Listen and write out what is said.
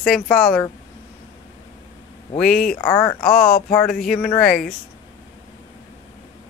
Same father. We aren't all part of the human race.